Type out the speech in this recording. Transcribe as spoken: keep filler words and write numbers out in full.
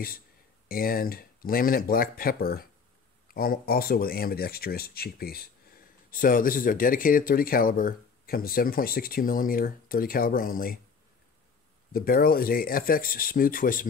And laminate black pepper, also with ambidextrous cheek piece. So this is their dedicated thirty caliber, comes in seven point six two millimeter, thirty caliber only. The barrel is a F X Smooth Twist.